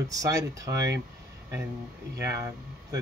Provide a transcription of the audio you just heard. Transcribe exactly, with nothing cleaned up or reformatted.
Outside of time, and yeah, the